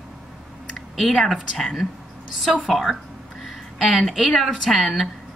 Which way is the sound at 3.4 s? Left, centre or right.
Centre.